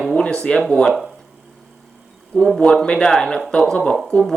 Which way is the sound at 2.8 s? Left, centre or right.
Centre.